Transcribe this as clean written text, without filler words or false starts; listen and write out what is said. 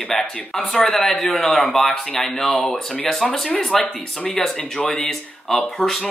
Get back to you. I'm sorry that I had to do another unboxing. I know some of you guys like these. Some of you guys enjoy these. Personally,